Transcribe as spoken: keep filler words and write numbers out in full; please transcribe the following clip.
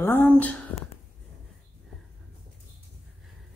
Alarmed.